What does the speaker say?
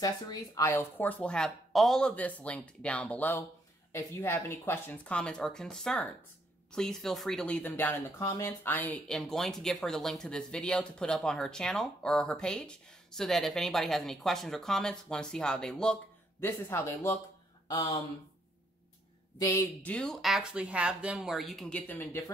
Accessories. I, of course, will have all of this linked down below. If you have any questions, comments, or concerns, please feel free to leave them down in the comments. I am going to give her the link to this video to put up on her channel or her page so that if anybody has any questions or comments, want to see how they look, this is how they look. They do actually have them where you can get them in different